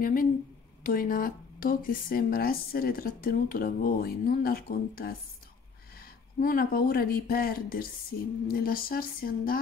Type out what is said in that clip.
Cambiamento in atto che sembra essere trattenuto da voi, non dal contesto, come una paura di perdersi nel lasciarsi andare.